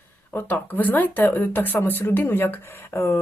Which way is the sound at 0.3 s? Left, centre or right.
Left.